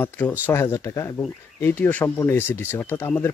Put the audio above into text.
মাত্র 6000 টাকা এবং এইটিও সম্পূর্ণ এসিডিসি, অর্থাৎ আমাদের।